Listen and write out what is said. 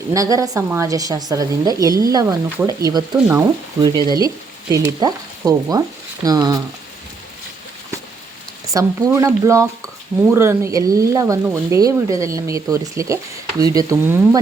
ನಗರ ಸಮಾಜಶಾಸ್ತ್ರದಿಂದ ಎಲ್ಲವನ್ನು ಕೂಡ ಇವತ್ತು ನಾವು ವಿಡಿಯೋದಲ್ಲಿ ತಿಳಿತಾ ಹೋಗುವ. ಸಂಪೂರ್ಣ ಬ್ಲಾಕ್ 3ನ್ನು ಎಲ್ಲವನ್ನು ಒಂದೇ ವಿಡಿಯೋದಲ್ಲಿ ನಮಗೆ ತೋರಿಸಲಿಕ್ಕೆ ವಿಡಿಯೋ ತುಂಬ.